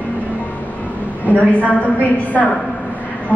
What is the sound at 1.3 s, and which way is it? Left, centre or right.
Speech, left.